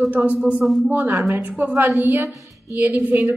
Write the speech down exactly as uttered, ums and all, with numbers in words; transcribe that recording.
Total expansão pulmonar. O médico avalia e ele vendo.